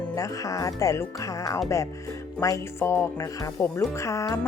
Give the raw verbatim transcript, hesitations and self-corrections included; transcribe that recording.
นะคะ แต่ลูกค้าเอาแบบไม่ฟอกนะคะ ผมลูกค้า